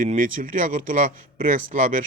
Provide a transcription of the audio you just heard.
মিছিলটি আগরতলা প্রেস ক্লাবের।